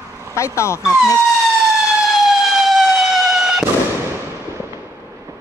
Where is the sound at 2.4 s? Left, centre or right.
Centre.